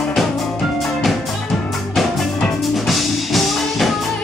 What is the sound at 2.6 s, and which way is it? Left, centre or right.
Music, centre.